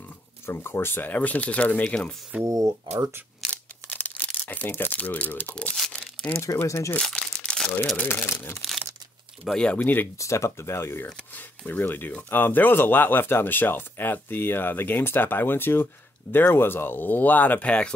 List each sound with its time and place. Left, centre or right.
0.5 s speech: left
2.4 s speech: right
3.8 s speech: left
6.3 s speech: left
7.0 s crumpling: centre
8.0 s speech: left
9.5 s speech: centre
10.1 s speech: left
11.3 s speech: left